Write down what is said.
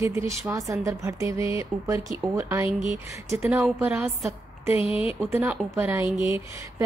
धीरे धीरे श्वास अंदर भरते हुए ऊपर की ओर आएंगे। जितना ऊपर आ सकते हैं उतना ऊपर आएंगे।